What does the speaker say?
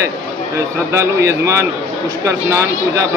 श्रद्धालु यजमान पुष्कर स्नान पूजा।